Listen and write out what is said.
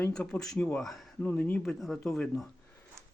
Маленька поршньова. Ну, не ніби, але то видно.